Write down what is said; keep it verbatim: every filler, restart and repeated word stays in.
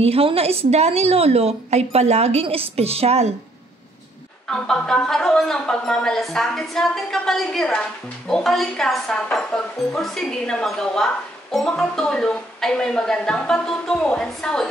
Inihaw na isda ni Lolo ay palaging espesyal. Ang pagkakaroon ng pagmamalasakit sa ating kapaligiran o kalikasan at pagpupursige na magawa o makatulong ay may magandang patutunguhan sa huli.